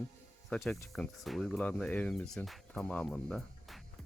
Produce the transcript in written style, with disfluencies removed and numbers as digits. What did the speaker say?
Saçak çıkıntısı uygulandı evimizin tamamında.